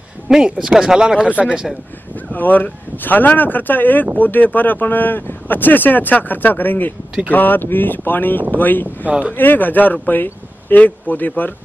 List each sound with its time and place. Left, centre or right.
0.3 s speech: centre
2.3 s speech: left